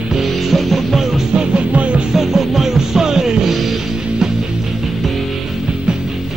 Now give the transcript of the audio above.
Safe of my, safe of my, safe of my, safe.